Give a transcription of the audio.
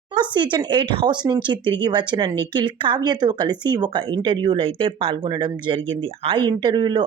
Boss season 8 house నుంచి తిరిగి వచ్చిన నిఖిల్ కావ్యతో కలిసి ఒక ఇంటర్వ్యూలో అయితే పాల్గొనడం జరిగింది. ఆ ఇంటర్వ్యూలో